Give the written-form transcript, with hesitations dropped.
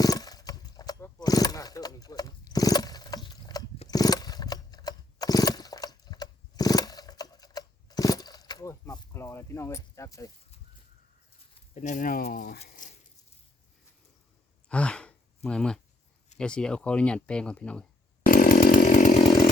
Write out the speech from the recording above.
ก็ควรหน้าเติมนี่กล้วย โอ้ย หมับคลอเลยพี่น้องเอ้ย จักเลย เป็นแน่นอน เมื่อย เมื่อย เดี๋ยวสิเอาขออนุญาตแปลงก่อนพี่น้องเอ้ย